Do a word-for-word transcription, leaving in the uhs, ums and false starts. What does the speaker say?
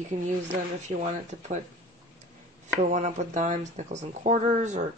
You can use them if you wanted to put, fill one up with dimes, nickels, and quarters, or